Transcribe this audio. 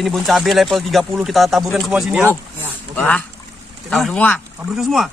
Ini bon cabe level 30 kita taburkan semua sini ya. Wah, tahu semua. Taburkan semua.